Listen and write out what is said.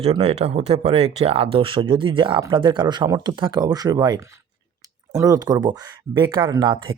জন্য এটা হতে পারে একটি আদর্শ। যদি যে আপনাদের কারো সামর্থ্য থাকে, অবশ্যই ভাই অনুরোধ করব বেকার না থেকে।